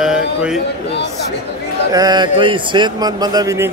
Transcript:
کوئی صحت مند بندہ وی نہیں۔